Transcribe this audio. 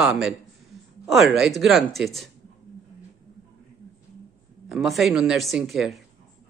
Tagħmel. All right, granted. Imma fejn hu nursing care?